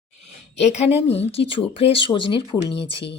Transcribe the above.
এখানে আমি কিছু ফ্রেশ সজনের ফুল নিয়েছি।